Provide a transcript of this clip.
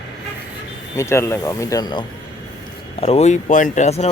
Metre লাগাও, metre নাও। আর ওই পয়েন্টটা আছে না।